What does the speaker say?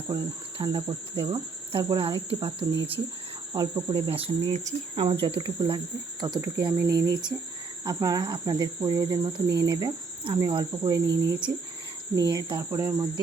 ঠান্ডা করতে দেবো। তারপরে আরেকটি পাত্র নিয়েছি, অল্প করে বেসন নিয়েছি। আমার যতটুকু লাগবে ততটুকুই আমি নিয়ে নিয়েছি। আপনারা আপনাদের প্রয়োজন মতো নিয়ে নেবে। আমি অল্প করে নিয়ে নিয়েছি। নিয়ে তারপরে ওর মধ্যে।